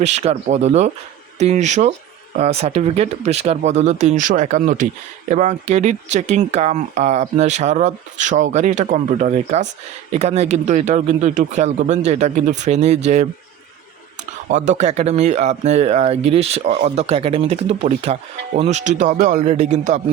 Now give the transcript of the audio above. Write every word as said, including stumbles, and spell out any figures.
পেশকার পদ হলো তিনশো, সার্টিফিকেট পেশকার পদ হলো তিনশো একান্নটি। এবং ক্রেডিট চেকিং কাম আপনার সারথ সহকারী, এটা কম্পিউটারের কাজ। এখানে কিন্তু এটাও কিন্তু একটু খেয়াল করবেন যে এটা কিন্তু ফেনী যে অধ্যক্ষ একাডেমি, আপনি গিরিশ অধ্যক্ষ একাডেমিতে কিন্তু পরীক্ষা অনুষ্ঠিত হবে। অলরেডি কিন্তু আপনি।